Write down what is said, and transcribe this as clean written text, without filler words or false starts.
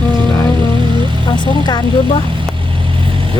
สิหลายอยู่ เอาสงกรานต์หยุดบ่ หย